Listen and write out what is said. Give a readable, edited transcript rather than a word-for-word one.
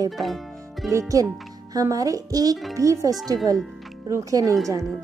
पाए, लेकिन हमारे एक भी फेस्टिवल रूखे नहीं जाने।